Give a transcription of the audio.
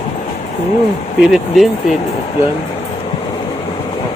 Pilit din, pilit yan.